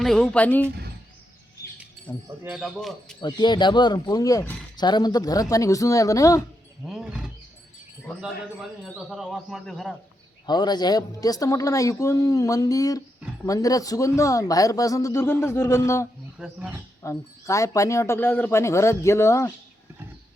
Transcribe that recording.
नाही हो पाणी. अति आहे डाबर, पाहून घे. सारं म्हणतात घरात पाणी घुसून राहिलं नाही हो. हो राजा, हे तेच तर म्हटलं ना, इकून मंदिर, मंदिरात सुगंध आणि बाहेर पासून तर दुर्गंधच दुर्गंध. आणि काय पाणी अटकल्यावर जर पाणी घरात गेलं.